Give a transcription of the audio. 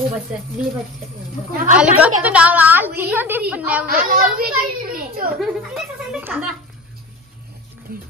ಅಲ್ಲಿ ಗೊತ್ತು ನಾವು.